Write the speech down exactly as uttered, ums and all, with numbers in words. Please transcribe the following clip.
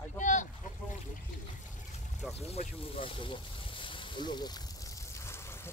자, 고구마 심으러 가, 저거. 얼른, 얼른.